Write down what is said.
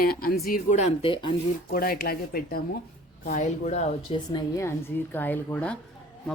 అంజీర్ కూడా అంతే, అంజీర్ కూడా ఇట్లాగే పెట్టాము. కాయలు కూడా వచ్చేసినాయి అంజీర్ కాయలు కూడా.